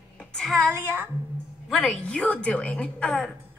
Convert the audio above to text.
Talia, what are you doing?